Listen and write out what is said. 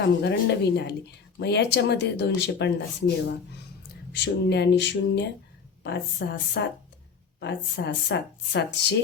कामगार नवीन आले. मग याच्यामध्ये 250 मिळवा. 0 आणि 0, 5 6 7, 5 6 7, 700.